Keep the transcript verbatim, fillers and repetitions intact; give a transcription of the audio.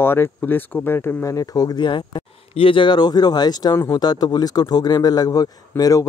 और एक पुलिस को मैं मैंने ठोक दिया है। ये जगह रोफिरो हाइस टाउन होता तो पुलिस को ठोकने में लगभग मेरे ऊपर।